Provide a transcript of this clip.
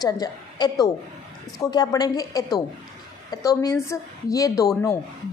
Stanza. एतो, इसको क्या पढ़ेंगे? एतो। एतो मीन्स ये दोनों।